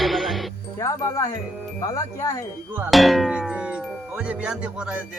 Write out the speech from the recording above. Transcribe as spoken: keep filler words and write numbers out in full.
क्या बाला है? बाला क्या है? ইগু হালা ইংরেজি। ওই যে বিয়ান্তি করা যে।